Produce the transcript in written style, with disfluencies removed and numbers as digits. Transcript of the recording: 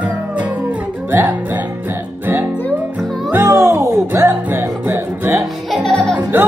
Blah, blah, blah, blah. No! Blah, blah, blah, blah. No!